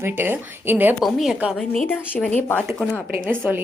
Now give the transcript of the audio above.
விட்டு இந்த பொம்மி அக்காவை நீதான் சிவனே பார்த்துக்கணும் அப்படின்னு சொல்லி.